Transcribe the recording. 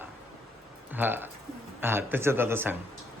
हा, त्याच्यात आता सांग.